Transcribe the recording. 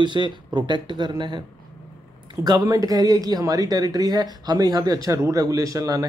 इसे प्रोटेक्ट करना है। गवर्नमेंट कह रही है कि हमारी टेरिटरी है, हमें यहाँ पे अच्छा रूल रेगुलेशन लाना।